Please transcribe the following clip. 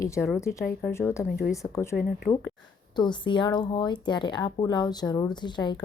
એ જરૂરથી ટ્રાય કરજો. તમે જોઈ શકો છો એનો લુક. તો શિયાળો હોય ત્યારે આ પુલાવ જરૂરથી ટ્રાય.